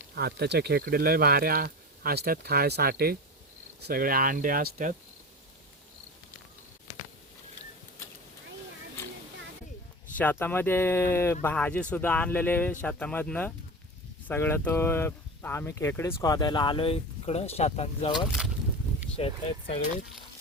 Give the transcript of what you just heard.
आताच्या खेकडे लय भारी असतात खायसाठी, सगळे अंडे असतात. शेतामध्ये भाजी सुद्धा आणलेले शेतामधनं सगळं. तो आम्ही खेकडेच खोदायला आलो इकडं शेतांजवळ. शेत आहेत सगळे.